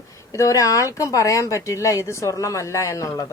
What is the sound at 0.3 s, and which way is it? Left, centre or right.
A woman's voice, left.